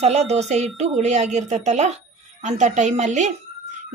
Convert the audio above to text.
ಸಲ ದೋಸೆ ಹಿಟ್ಟು ಹುಳಿ ಆಗಿರ್ತೈತಲ್ಲ, ಅಂಥ ಟೈಮಲ್ಲಿ.